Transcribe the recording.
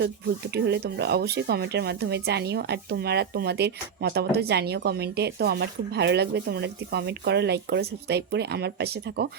তো ভুল ত্রুটি হলে তোমরা অবশ্যই কমেন্টের মাধ্যমে জানিও, আর তোমরা তোমাদের মতামত জানিও কমেন্টে। তো আমার খুব ভালো লাগবে তোমরা যদি কমেন্ট করো, লাইক করো, সাবস্ক্রাইব করে আমার পাশে থাকো।